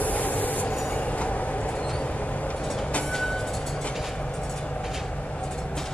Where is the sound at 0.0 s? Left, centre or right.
Left.